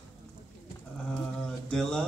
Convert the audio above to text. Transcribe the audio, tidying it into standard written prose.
Dilla.